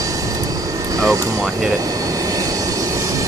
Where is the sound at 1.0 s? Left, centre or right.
Right.